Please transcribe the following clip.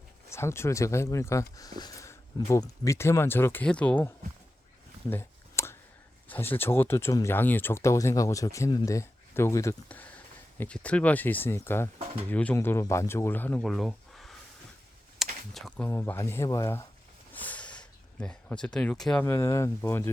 상추를 제가 해보니까 뭐 밑에만 저렇게 해도, 네, 사실 저것도 좀 양이 적다고 생각하고 저렇게 했는데 또 여기도 이렇게 틀밭이 있으니까 요 정도로 만족을 하는 걸로 자꾸 한번 많이 해봐야. 네, 어쨌든 이렇게 하면은 뭐 이제.